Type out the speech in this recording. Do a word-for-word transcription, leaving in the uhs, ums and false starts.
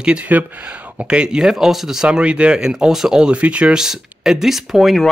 GitHub. Okay, you have also the summary there and also all the features. At this point, right.